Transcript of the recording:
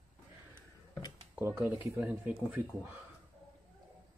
Vou colocar ele aqui pra gente ver como ficou.